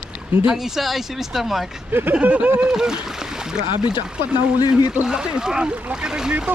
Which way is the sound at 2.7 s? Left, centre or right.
Centre.